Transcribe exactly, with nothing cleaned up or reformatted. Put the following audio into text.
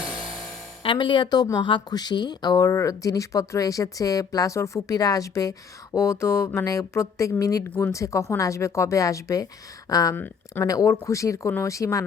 Amelia তো মহা খুশি, ওর জিনিসপত্র এসেছে, প্লাস ওর ফুপিরা আসবে। ও তো মানে প্রত্যেক মিনিট গুনছে কখন আসবে, কবে আসবে, মানে ওর খুশির কোনো সীমা।